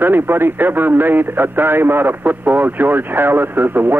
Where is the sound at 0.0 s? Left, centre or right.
Right.